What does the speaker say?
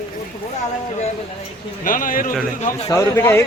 100 रुपये का एक.